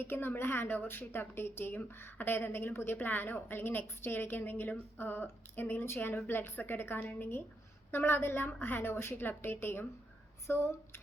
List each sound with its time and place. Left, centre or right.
0.0 s a woman's voice: left